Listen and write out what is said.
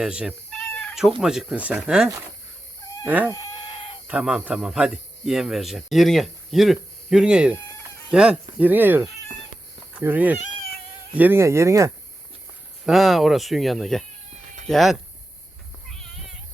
Vereceğim. Çok mu acıktın sen he? He? Tamam tamam hadi yem vereceğim. Yerine yürü. Yürüne yürü. Gel yerine yürü. Yürü. Yerine yerine. Ha orası suyun yanına gel. Gel.